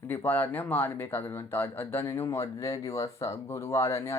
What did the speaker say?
ದೀಪಾರಾಧನೆ ಮಾಡಬೇಕಾಗಿರುವಂಥದ್ದು. ಅದನ್ನು ನೀವು ಮೊದಲೇ ದಿವಸ ಗುರುವಾರನೇ.